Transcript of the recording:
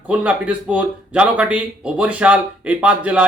খুলনা, পিরোজপুর, ঝালকাঠি ও বরিশাল এই 5 জেলায়।